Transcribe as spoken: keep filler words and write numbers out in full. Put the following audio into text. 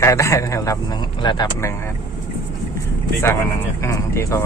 ใช้ได้ในระดับหนึ่งระดับหนึ่งครับ ดีกว่าวันนั้นเนี่ย อืมดีกว่า